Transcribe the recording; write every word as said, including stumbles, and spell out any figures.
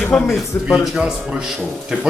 Хамить Твій час пройшов. Ти.